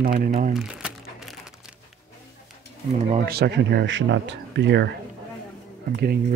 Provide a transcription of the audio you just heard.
99. I'm in the wrong section here. I should not be here. I'm getting